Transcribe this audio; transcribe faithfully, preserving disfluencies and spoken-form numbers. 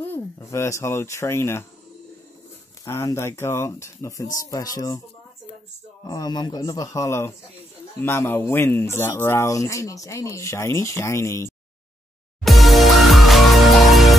Reverse holo trainer. And I got nothing special. Oh, Mum got another holo. Mama wins that round. Shiny, shiny. Shiny, shiny.